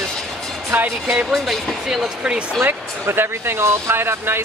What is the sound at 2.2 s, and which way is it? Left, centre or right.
Speech, right.